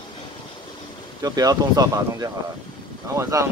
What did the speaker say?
就不要动扫把动就好了。然后晚上。